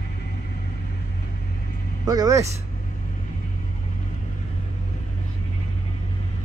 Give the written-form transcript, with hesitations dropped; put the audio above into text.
Look at this.